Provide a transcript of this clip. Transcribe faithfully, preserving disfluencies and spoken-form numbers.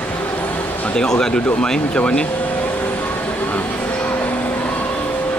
Ha, tengok orang duduk main macam mana. Ha.